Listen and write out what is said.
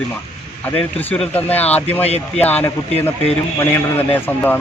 അതായത് തൃശ്ശൂരിൽ തന്നെ ആദ്യമായി എത്തിയ ആനക്കുട്ടി എന്ന പേരും മണികണ്ഠന് തന്നെ സ്വന്തമാണ്.